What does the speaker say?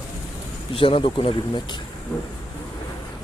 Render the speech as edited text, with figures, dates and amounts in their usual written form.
Bir cana dokunabilmek.